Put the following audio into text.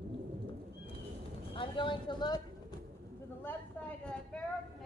I'm going to look to the left side of that barrel to